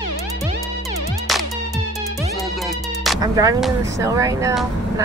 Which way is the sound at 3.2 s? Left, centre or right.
Centre.